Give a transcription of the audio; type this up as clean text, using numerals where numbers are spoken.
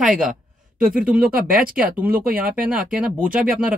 खाएगा। तो फिर तुम लोग का बैच क्या, तुम लोग को यहाँ पे ना आके ना बोचा भी अपना।